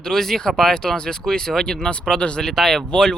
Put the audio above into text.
Друзі, хапаю хто на зв'язку, і сьогодні до нас в продаж залітає Volvo.